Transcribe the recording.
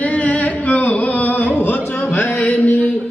को होचो भए नि।